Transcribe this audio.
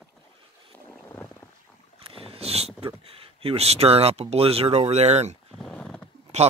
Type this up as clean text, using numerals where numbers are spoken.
He was stirring up a blizzard over there and